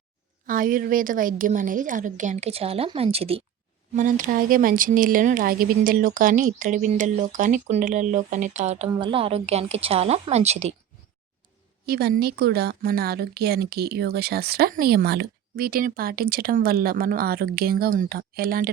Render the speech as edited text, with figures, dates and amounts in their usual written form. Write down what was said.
ఆయుర్వేద వైద్యం అనేది ఆరోగ్యానికి చాలా మంచిది. మనం త్రాగే మంచినీళ్ళను రాగి బిందెల్లో కానీ, ఇత్తడి బిందెల్లో కానీ, కుండలల్లో కానీ తాగటం వల్ల ఆరోగ్యానికి చాలా మంచిది. ఇవన్నీ కూడా మన ఆరోగ్యానికి యోగశాస్త్ర నియమాలు. వీటిని పాటించటం వల్ల మనం ఆరోగ్యంగా ఉంటాం. ఎలాంటి.